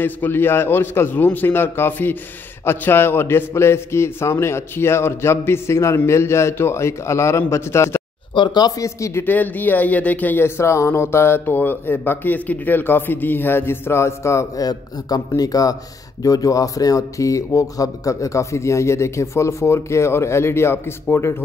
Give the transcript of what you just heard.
इसको लिया है और इसका जूम सिग्नल काफ़ी अच्छा है और डिस्प्ले इसकी सामने अच्छी है और जब भी सिग्नल मिल जाए तो एक अलार्म बजता है और काफ़ी इसकी डिटेल दी है। ये देखें, ये इस तरह ऑन होता है। तो बाकी इसकी डिटेल काफ़ी दी है, जिस तरह इसका कंपनी का जो जो ऑफरें थी वो सब काफ़ी दी हैं। ये देखें, फुल 4K और LED आपकी सपोर्टेड।